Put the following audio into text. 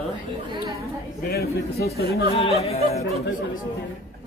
Vi är redo för lite surströmming nu eller?